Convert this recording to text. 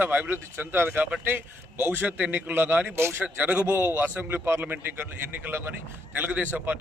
అభివృద్ధి చెందుతారు. కాబట్టి భవిష్యత్ ఎన్నికల్లో కానీ, భవిష్యత్ జరగబో అసెంబ్లీ పార్లమెంట్ ఎన్నికల్లో కానీ తెలుగుదేశం పార్టీ.